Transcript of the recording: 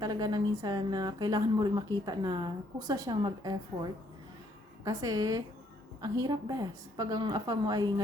Talaga na minsan na kailangan mo rin makita na kusa siyang mag-effort. Kasi, ang hirap, bes. Pag ang afam mo ay